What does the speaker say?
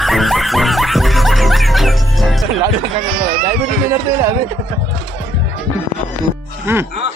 લાડુ કાકા ડાયાબિટીસ દર્દી હવે.